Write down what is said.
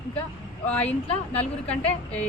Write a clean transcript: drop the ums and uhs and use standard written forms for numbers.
ఇంకా ఆ ఇంట్లో నలుగురి కంటే